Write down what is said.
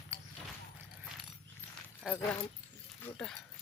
আর গ্রাম পুরোটা।